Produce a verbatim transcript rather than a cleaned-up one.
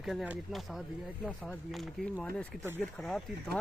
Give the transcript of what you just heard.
ने आज इतना साथ दिया, इतना साथ दिया, यकीन माने इसकी तबीयत ख़राब थी।